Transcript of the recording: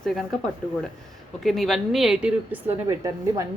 కనుక పట్టు కూడా. ఓకే, ఇవన్నీ 80 రూపీస్లోనే పెట్టానండి. మంచి.